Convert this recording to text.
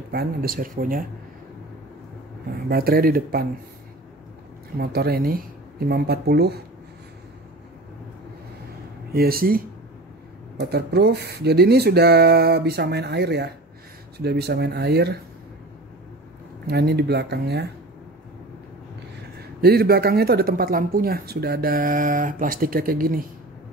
Depan ada servonya. Nah, baterai di depan. Motornya ini 540 ESC waterproof. Jadi ini sudah bisa main air ya. Sudah bisa main air. Nah, ini di belakangnya. Jadi di belakangnya itu ada tempat lampunya, sudah ada plastiknya kayak gini.